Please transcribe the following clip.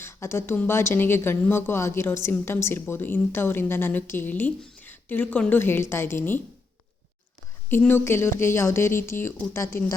ಅಥವಾ ತುಂಬ ಜನಕ್ಕೆ ಗಂಡು ಮಗು ಆಗಿರೋರ ಸಿಮ್ಟಮ್ಸ್ ಇರ್ಬೋದು. ಇಂಥವರಿಂದ ನಾನು ಕೇಳಿ ತಿಳ್ಕೊಂಡು ಹೇಳ್ತಾ ಇದ್ದೀನಿ. ಇನ್ನು ಕೆಲವ್ರಿಗೆ ಯಾವುದೇ ರೀತಿ ಊಟ ತಿಂದಾಗ.